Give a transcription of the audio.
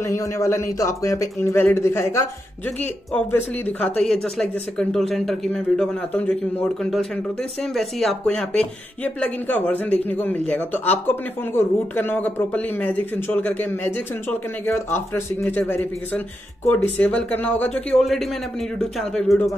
नहीं होने वाला, नहीं तो आपको यहाँ पे इनवैलिड दिखाएगा, जो कि ऑब्वियसली दिखाता ही है। जस्ट लाइक जैसे कंट्रोल सेंटर की मैं वीडियो बनाता हूँ जो कि mode control centre होते हैं, सेम वैसे ही आपको यहाँ पे ये प्लगइन का वर्जन देखने को मिल जाएगा। तो आपको अपने फोन को रूट करना होगा properly magics install करके। मैजिक्स इंस्टॉल करने के बाद after signature verification को डिसेबल करना होगा, जो कि ऑलरेडी मैंने अपनी यूट्यूब चैनल पर वीडियो।